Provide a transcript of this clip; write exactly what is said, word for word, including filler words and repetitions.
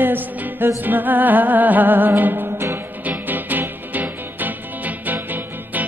Her smile.